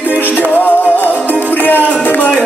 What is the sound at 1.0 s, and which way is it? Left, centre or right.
Music, left.